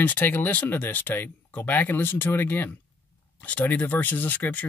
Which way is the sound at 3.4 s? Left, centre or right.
Left.